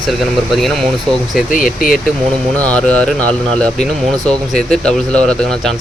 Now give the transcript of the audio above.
இருக்க நம்பர் பார்த்தீங்கன்னா 3 ஷோக்கும் சேர்த்து 88336644 அப்படின்னு 3 ஷோக்கும் சேர்த்து டபுள்ஸில் வரதுக்கான சான்ஸ்.